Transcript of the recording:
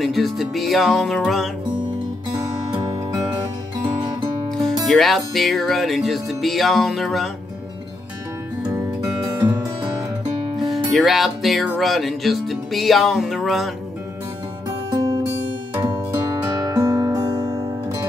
Just to be on the run. You're out there running just to be on the run. You're out there running just to be on the run.